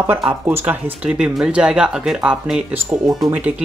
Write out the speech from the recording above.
पर आपको उसका हिस्ट्री भी मिल जाएगा अगर आपने इसको ऑटोमेटिकली।